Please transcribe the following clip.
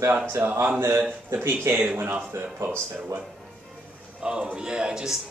About on the PK that went off the post there, what? Oh yeah, I just.